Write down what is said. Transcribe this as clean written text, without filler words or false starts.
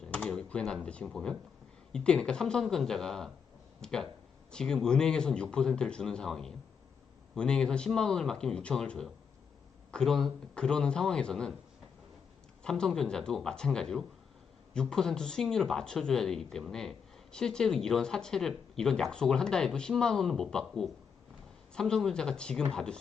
이게 여기 구해놨는데 지금 보면 이때 그러니까 삼성전자가 그러니까 지금 은행에선 6%를 주는 상황이에요. 은행에선 10만 원을 맡기면 6천 원을 줘요. 그러는 상황에서는 삼성전자도 마찬가지로 6% 수익률을 맞춰줘야 되기 때문에 실제로 이런 사채를 이런 약속을 한다 해도 10만 원은 못 받고 삼성전자가 지금 받을 수